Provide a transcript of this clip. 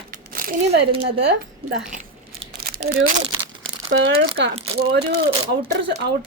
ഇനി വരുന്നത് ഇതാ ഒരു പേൾ, ഒരു ഔട്ടർ.